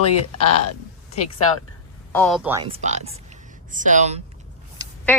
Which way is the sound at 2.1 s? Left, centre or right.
Centre.